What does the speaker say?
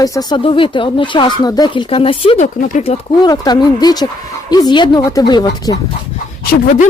Садовити одночасно декілька насідок, наприклад, курок, там індичок, і з'єднувати виводки, щоб в один